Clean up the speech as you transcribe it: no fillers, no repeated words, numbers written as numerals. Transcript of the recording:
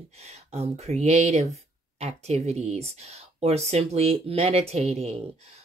Creative activities, or simply meditating.